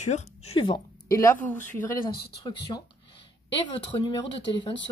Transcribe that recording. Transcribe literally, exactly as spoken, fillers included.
Sur suivant. Et là, vous suivrez les instructions et votre numéro de téléphone sera